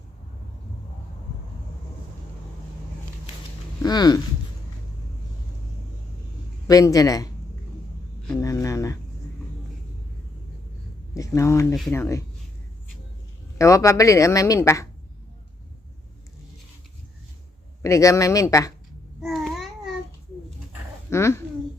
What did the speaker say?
เป็นจังได นั่นๆๆ อยากนอนเลยพี่น้องเอ้ย แต่ว่าปะไปเล่นกับแม่มิ้นปะ ไปเล่นกับแม่มิ้นปะ หืม